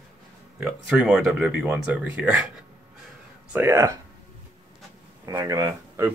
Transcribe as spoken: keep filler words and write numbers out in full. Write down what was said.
We got three more W W E ones over here. So yeah. And I'm gonna open.